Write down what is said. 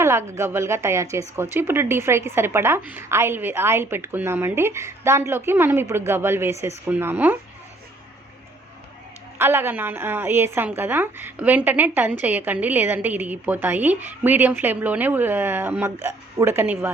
అలా గవ్వలుగా తయారు చేసుకోవచ్చు. ఇప్పుడు డీప్ ఫ్రైకి సరిపడా ఆయిల్ పెట్టుకుందామండి. దాంట్లోకి మనం ఇప్పుడు గవ్వలు వేసేసుకుందాము. అలాగా వేసాం కదా, వెంటనే టర్న్ చేయకండి, లేదంటే ఇరిగిపోతాయి. మీడియం ఫ్లేమ్లోనే ఉడకనివ్వాలి.